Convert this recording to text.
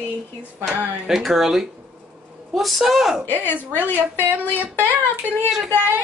He's fine. Hey, Curly. What's up? It is really a family affair up in here today.